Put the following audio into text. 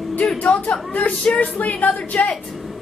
Dude, don't tell. There's seriously another jet.